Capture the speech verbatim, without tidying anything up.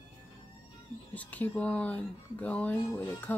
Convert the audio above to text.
Just keep on going when it comes.